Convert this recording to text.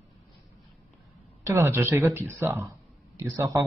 这个呢只是一个底色啊，底色画。